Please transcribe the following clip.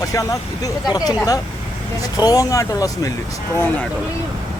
പക്ഷെ എന്നാൽ ഇത് കുറച്ചും കൂടെ സ്ട്രോങ് ആയിട്ടുള്ള സ്മെല്ല്, സ്ട്രോങ് ആയിട്ടുള്ള.